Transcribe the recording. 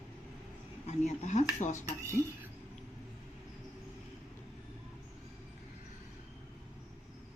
आणि आता हा सॉस टाकते.